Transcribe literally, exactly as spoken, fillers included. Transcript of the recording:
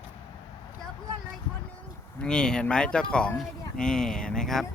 เจอเพื่อนเลยคนนึง นี่เห็นไหมเจ้าของ นี่เห็นไหมครับ